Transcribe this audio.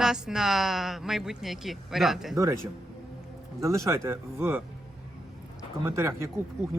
Нас на майбутнє які варіанти? Да, до речі, залишайте в коментарях, яку б кухню.